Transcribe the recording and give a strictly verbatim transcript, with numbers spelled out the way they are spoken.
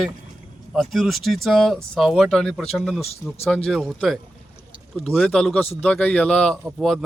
अतिवृष्टीचं सावट आणि प्रचंड नुस नुकसान जे होतं आहे, तो धुळे तालुकासुद्धा काही याला अपवाद.